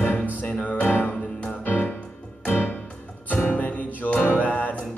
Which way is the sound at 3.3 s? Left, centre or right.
Left.